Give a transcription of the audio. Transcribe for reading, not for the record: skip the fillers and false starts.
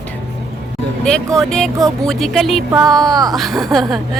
ದೇಕೋ ದೇಕೋ ಬೂಜಿ ಕಲೀಪಾ.